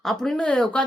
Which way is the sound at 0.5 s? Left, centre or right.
Left.